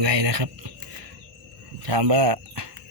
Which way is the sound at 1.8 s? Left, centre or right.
Right.